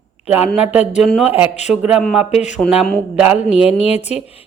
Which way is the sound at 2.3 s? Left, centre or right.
Left.